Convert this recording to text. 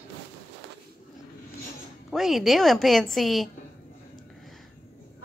What are you doing, Pensy?